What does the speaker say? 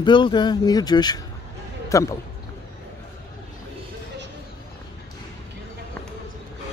Build a new Jewish temple.